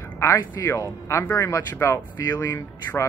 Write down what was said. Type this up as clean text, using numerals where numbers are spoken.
I'm very much about feeling, trust.